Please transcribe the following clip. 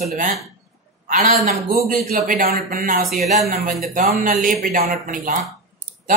சொல்லுவேன். ஆனால் அது நம்ம கூகுளுக்குள்ளே போய் டவுன்லோட் பண்ணணும்னு அவசியம் இல்லை. அது நம்ம இந்த டெர்மினல்லேயே போய் டவுன்லோட் பண்ணிக்கலாம்.